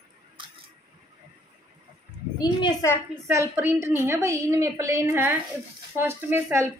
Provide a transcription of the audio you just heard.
इनमें self print नहीं है भाई, इनमें प्लेन है। फर्स्ट में सेल्फ।